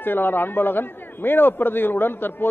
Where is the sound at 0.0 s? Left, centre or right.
Left.